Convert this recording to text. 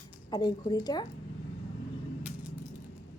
আর এই ঘড়িটা।